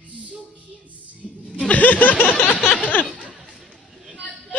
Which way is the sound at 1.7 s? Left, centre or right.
Left.